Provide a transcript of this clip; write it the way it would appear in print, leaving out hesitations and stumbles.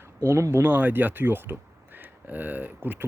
Onun buna aidiyyatı yoxdur. Qurtuluş.